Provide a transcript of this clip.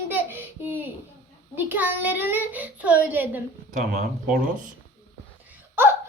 Dikenlerini söyledim. Tamam. Horoz. O.